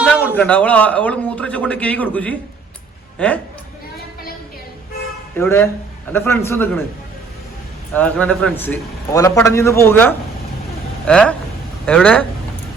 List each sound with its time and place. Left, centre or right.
0.0 s a man's voice: centre
5.4 s a man's voice: centre
7.9 s a man's voice: centre